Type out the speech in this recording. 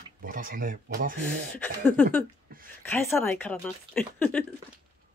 渡さねえ、渡さねえ。返さないからなっつって。